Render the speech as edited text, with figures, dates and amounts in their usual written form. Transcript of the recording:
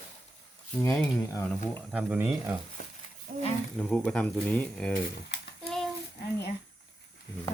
นี่ไง นี่ เอา น้ำพุทำตัวนี้ เอา น้ำพุก็ทำตัวนี้ เออ อันนี้อ่ะ